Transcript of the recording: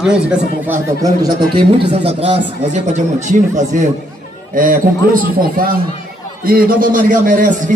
Ansioso ver essa fanfarra tocando, que eu já toquei muitos anos atrás. Nós íamos para Diamantino fazer concurso de fanfarra. E Nova Maringá merece.